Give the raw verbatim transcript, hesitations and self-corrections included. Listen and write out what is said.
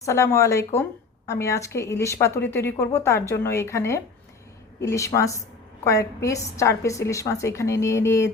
আসসালামু আলাইকুম। আমি আজকে ইলিশ পাতুরি তৈরি করব। তার জন্য এখানে ইলিশ মাছ কয়েক পিস, চার পিস ইলিশ মাছ এখানে নিয়ে নিয়ে।